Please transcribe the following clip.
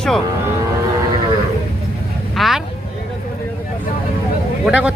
আর ওটা কত?